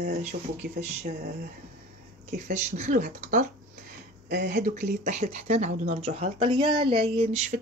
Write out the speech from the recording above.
شوفوا كيفاش نخلوها تقطر. هادوك اللي طيح لتحت نعاودو نرجعوها للطليه، لا نشفت.